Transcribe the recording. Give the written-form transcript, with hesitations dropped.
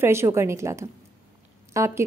Fresh होकर निकला था। आपकी।